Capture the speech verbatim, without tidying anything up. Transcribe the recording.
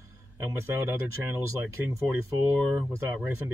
And without other channels like King forty-four, without Rafen.